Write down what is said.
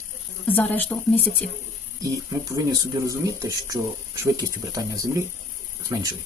За решту місяців. І ми повинні собі розуміти, що швидкість обертання Землі зменшується.